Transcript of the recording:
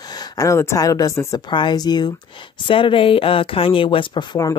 I know the title doesn't surprise you. Saturday, Kanye West performed